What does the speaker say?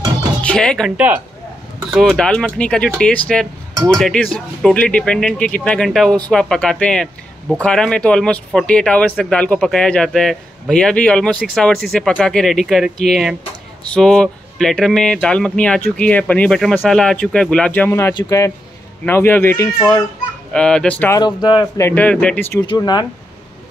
6 घंटा। सो दाल मखनी का जो टेस्ट है वो that is totally dependent कि कितना घंटा वो उसको आप पकाते हैं। बुखारा में तो ऑलमोस्ट 48 आवर्स तक दाल को पकाया जाता है। भैया भी ऑलमोस्ट 6 आवर्स इसे पका के रेडी कर किए हैं। सो प्लेटर में दाल मखनी आ चुकी है, पनीर बटर मसाला आ चुका है, गुलाब जामुन आ चुका है। Now we are waiting for the star of the platter, that is chur chur naan.